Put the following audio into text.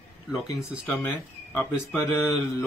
Locking system है। आप इस पर।